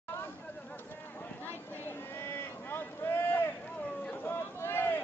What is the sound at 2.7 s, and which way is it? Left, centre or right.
Boat, left.